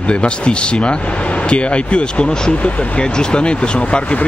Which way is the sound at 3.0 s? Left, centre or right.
Left.